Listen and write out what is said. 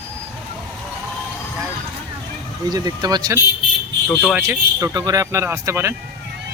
এই যে দেখতে পাচ্ছেন টোটো আছে, টোটো করে আপনারা আসতে পারেন।